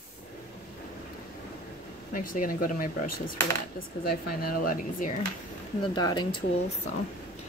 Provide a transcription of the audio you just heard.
I'm actually going to go to my brushes for that just because I find that a lot easier than the dotting tool. So.